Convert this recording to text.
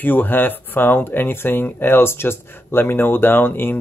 You have found anything else, just let me know down in